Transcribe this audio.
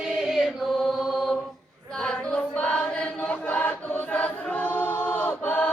За ту спалену хату, за зрубану.